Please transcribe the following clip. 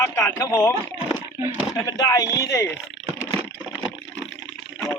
อากาศครับผม ให้มันได้อย่างนี้สิ